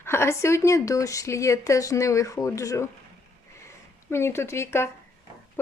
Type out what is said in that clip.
А сьогодні дощ лє, теж не виходжу. Мені тут Віка.